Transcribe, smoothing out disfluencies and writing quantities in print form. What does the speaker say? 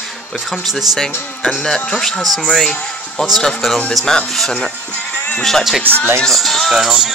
We've come to this thing, and Josh has some very odd stuff going on with his mouth, and would you like to explain what's going on?